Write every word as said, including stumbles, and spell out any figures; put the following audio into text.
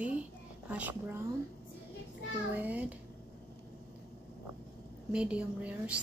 Hash brown with medium rare.